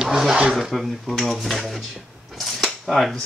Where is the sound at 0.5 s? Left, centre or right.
Centre.